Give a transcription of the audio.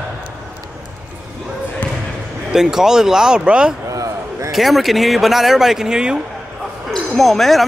Then call it loud, bruh. Camera can hear you, but not everybody can hear you. Come on, man. I'm